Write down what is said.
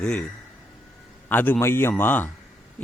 அது மையமா?